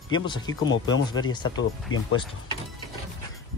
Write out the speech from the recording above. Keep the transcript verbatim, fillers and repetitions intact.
Bien, pues aquí como podemos ver ya está todo bien puesto.